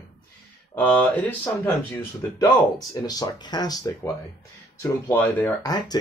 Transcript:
It is sometimes used with adults in a sarcastic way to imply they are acting.